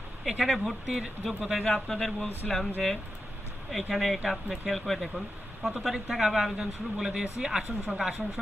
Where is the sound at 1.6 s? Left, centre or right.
Centre.